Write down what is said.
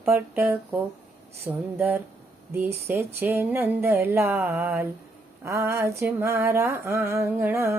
પટકો, સુંદર દિશે છે નંદલાલ, આજ મારા આંગણા.